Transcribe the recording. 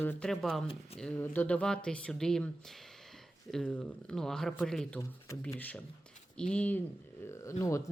Треба додавати сюди ну, агроперліту побільше. І ну, от.